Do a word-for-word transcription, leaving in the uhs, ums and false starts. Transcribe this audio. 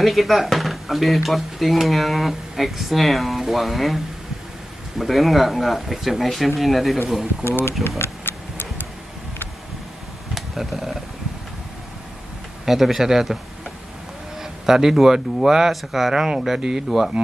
Ini kita habis potting yang X-nya, yang buangnya. Kebetulan nggak nggak ekstrim ekstrim sih, nanti udah gue ukur coba. Tata. Nah, itu bisa lihat tuh. Tadi dua puluh dua, sekarang udah di dua puluh empat.